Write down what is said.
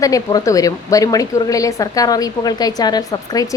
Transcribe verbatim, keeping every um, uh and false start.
തന്നെ പുറത്തുവരും. വരും മണിക്കൂറുകളിലെ സർക്കാർ അറിയിപ്പുകൾക്കായി ചാനൽ സബ്സ്ക്രൈബ്.